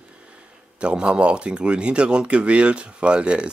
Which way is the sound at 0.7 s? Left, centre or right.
Right.